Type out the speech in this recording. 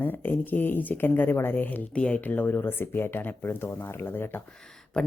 എനിക്ക് ഈ ചിക്കൻ കറി വളരെ ഹെൽത്തി ആയിട്ടുള്ള ഒരു റെസിപ്പി ആയിട്ടാണ് എപ്പോഴും തോന്നാറുള്ളത് കേട്ടോ.